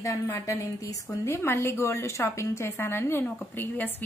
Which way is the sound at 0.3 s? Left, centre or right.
Left.